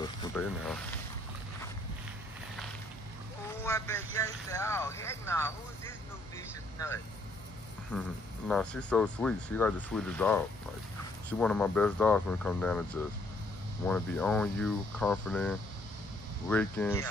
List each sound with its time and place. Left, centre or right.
0.0 s speech: centre
3.6 s speech: centre